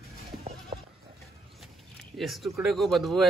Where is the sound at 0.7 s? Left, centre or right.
Centre.